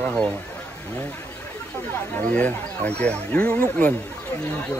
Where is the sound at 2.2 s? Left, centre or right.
Centre.